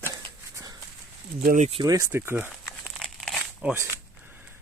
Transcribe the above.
Великі листики. Ось.